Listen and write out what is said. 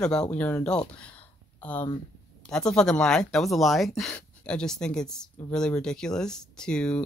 About when you're an adult. That's a fucking lie. That was a lie. I just think it's really ridiculous to